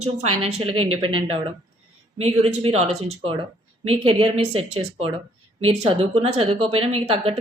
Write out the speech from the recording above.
ఫైనాన్షియల్గా ఇండిపెండెంట్ అవ్వడం, మీ గురించి మీరు ఆలోచించుకోవడం, మీ కెరియర్ మీరు సెట్ చేసుకోవడం, మీరు చదువుకున్నా చదువుకోకపోయినా మీకు తగ్గట్టు.